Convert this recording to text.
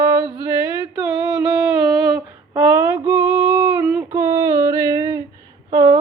বজ্রে তোলো আগুন করে।